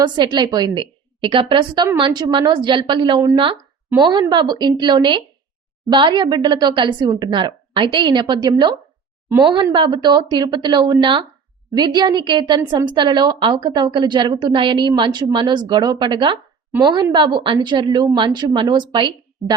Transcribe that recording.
Settle అయిపోయింది. ఇక ప్రస్తుతం మంచు మనోజ్ జల్పల్లిలో ఉన్న మోహన్ బాబు ఇంట్లోనే భార్య బిడ్డలతో కలిసి ఉంటున్నారు. అయితే ఈ నేపథ్యంలో మోహన్ బాబుతో తిరుపతిలో ఉన్న విద్యానికేతన్ సంస్థలలో అవకతవకలు జరుగుతున్నాయని మంచు మనోజ్ గొడవపడగా మోహన్ బాబు అనుచరులు మంచు మనోజ్ పై